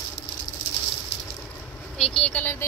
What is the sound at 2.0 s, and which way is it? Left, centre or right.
Vehicle, centre.